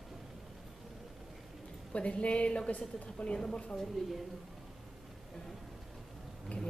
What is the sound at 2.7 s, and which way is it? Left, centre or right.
Speech, left.